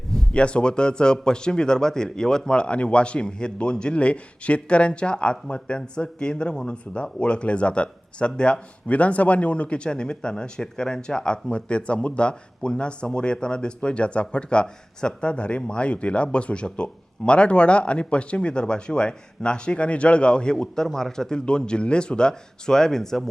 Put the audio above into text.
यासोबतच पश्चिम विदर्भातील यवतमाळ आणि वाशिम हे दोन जिल्हे शेतकऱ्यांच्या आत्महत्यांचं केंद्र म्हणून सुद्धा ओळखले जातात. सध्या विधानसभा निवडणुकीच्या निमित्तानं शेतकऱ्यांच्या आत्महत्येचा मुद्दा पुन्हा समोर येताना दिसतोय, ज्याचा फटका सत्ताधारी महायुतीला बसू शकतो. मराठवाडा आणि पश्चिम विदर्भाशिवाय नाशिक आणि जळगाव हे उत्तर महाराष्ट्रातील दोन जिल्हेसुद्धा सोयाबीनचं